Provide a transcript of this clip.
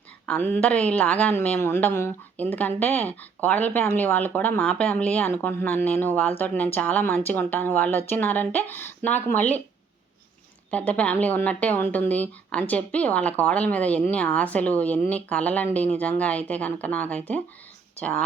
అందరిలాగా మేము ఉండము. ఎందుకంటే కోడల ఫ్యామిలీ వాళ్ళు కూడా మా ఫ్యామిలీ అనుకుంటున్నాను నేను. వాళ్ళతో నేను చాలా మంచిగా ఉంటాను. వాళ్ళు వచ్చినారంటే నాకు మళ్ళీ పెద్ద ఫ్యామిలీ ఉన్నట్టే ఉంటుంది అని చెప్పి వాళ్ళ కోడల మీద ఎన్ని ఆశలు, ఎన్ని కలలండి నిజంగా అయితే కనుక నాకైతే చాలా.